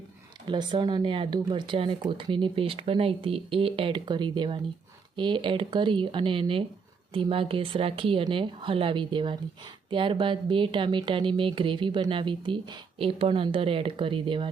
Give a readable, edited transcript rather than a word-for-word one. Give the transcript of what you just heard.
લસણ અને આદુ મરચાં અને કોથમીરની પેસ્ટ બનાવી હતી એ એડ કરી દેવાની. એ એડ કરી અને એને ધીમા ગેસ રાખી અને હલાવી દેવાની. ત્યારબાદ 2 ટામેટાની મેં ગ્રેવી બનાવી હતી એ પણ અંદર એડ કરી દેવાની.